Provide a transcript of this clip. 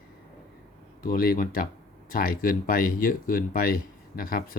ตัวเลขมันจับฉ่ายเกินไปเยอะเกินไปนะครับ